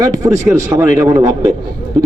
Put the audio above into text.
পেট পরিষ্কার সাবান এটা মনে ভাববে। যদি।